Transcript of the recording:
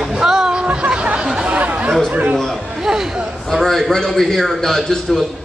Oh. That was pretty wild. All right, right over here, just to